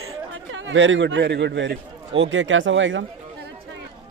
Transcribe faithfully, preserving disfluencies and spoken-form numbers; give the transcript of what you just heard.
Very good very good very okay. कैसा हुआ exam?